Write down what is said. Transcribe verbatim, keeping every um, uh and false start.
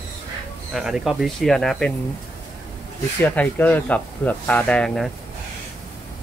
อ่ะอันนี้ก็ bichir นะ เป็น bichir tiger กับเผือกตาแดงนะ